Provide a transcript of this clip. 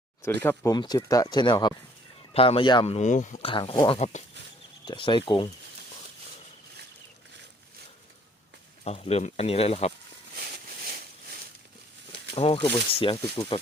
สวัสดีครับผมเชฟตะ Channel ครับ พามายามหนูข้างคลองครับ จะใส่กรง เอาเริ่มอันนี้ได้แล้วครับ โอ้คือเสียงตุกตุกตัก